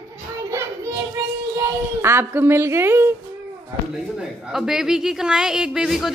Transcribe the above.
आपको मिल गई? और बेबी की कहाँ है? एक बेबी को।